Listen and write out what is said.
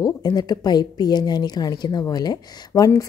എന്നിട്ട് പൈപ്പ് ചെയ്യുക. ഞാൻ ഈ കാണിക്കുന്ന പോലെ വൺ.